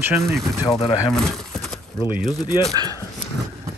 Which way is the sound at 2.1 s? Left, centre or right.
Centre.